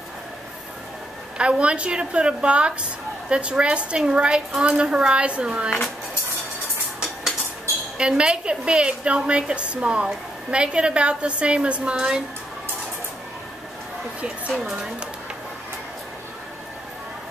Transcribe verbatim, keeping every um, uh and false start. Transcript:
I want you to put a box that's resting right on the horizon line and make it big, don't make it small. Make it about the same as mine. You can't see mine.